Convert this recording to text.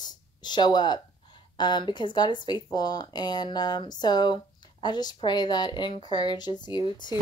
show up, because God is faithful. And so I just pray that it encourages you to.